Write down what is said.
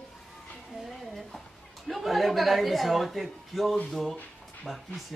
Kalebe, nayebisa yo te, kiodo bakisi.